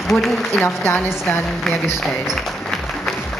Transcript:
Wurden in Afghanistan hergestellt.